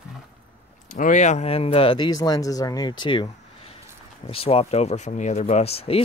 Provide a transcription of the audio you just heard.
Oh yeah, and these lenses are new too. They're swapped over from the other bus.